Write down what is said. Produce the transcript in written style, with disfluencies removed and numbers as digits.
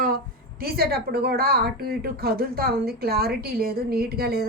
తీసేటప్పుడు కూడా అటు ఇటు కదులుతూ ఉంది, క్లారిటీ లేదు, నీట్గా లేదు.